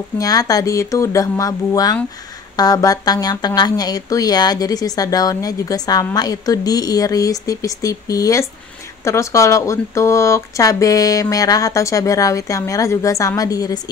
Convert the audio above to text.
Jeruknya tadi itu udah emak buang batang yang tengahnya itu ya, jadi sisa daunnya juga sama itu diiris tipis-tipis. Terus kalau untuk cabai merah atau cabai rawit yang merah juga sama diiris.